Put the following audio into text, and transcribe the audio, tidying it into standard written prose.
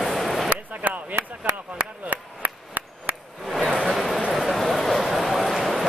Bien sacado, Juan Carlos.